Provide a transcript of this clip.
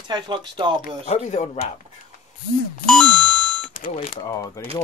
Tastes like Starburst. I hope they're unwrapped. Go away for. Oh god, he's.